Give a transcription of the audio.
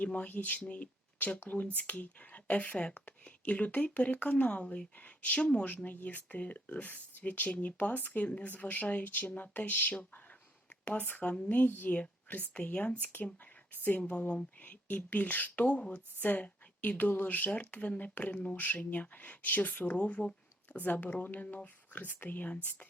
Магічний чаклунський ефект, і людей переконали, що можна їсти свячені пасхи, незважаючи на те, що Пасха не є християнським символом, і більш того, це ідоложертвенне приношення, що сурово заборонено в християнстві.